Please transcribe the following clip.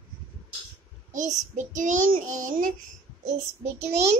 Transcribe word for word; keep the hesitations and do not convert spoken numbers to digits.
Is between in is between.